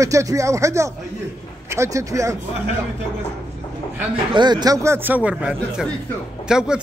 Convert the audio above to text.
تتبيع وحده؟ شحال تتبيع؟ توقع تصور بعد، توقع.